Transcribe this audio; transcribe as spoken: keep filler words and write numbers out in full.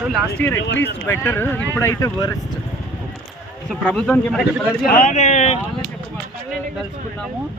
Last year at least better, ఇప్పుడైతే worst. So ప్రభుత్వానికి ఏమైనా చెప్పదలుచుకున్నారా? తలుచుకున్నాము.